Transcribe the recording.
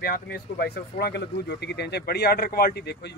ब्यांत में इसको भाई साहब 16 किलो दूध झोटी की देना चाहिए। बड़ी आर्डर क्वालिटी देखो जी।